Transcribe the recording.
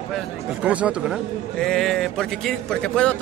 ¿Cómo se llama tu canal? Porque puedo.